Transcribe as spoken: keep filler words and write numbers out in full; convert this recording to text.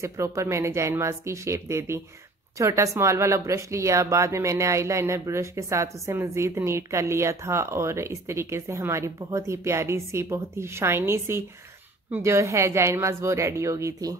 Proper मैंने जायनमाज की shape दे दी। छोटा स्मॉल वाला ब्रश लिया, बाद में मैंने आईलाइनर ब्रश के साथ उसे मज़ीद नीट कर लिया था और इस तरीके से हमारी बहुत ही प्यारी सी, बहुत ही शाइनी सी जो है जायनमाज वो रेडी हो गई थी।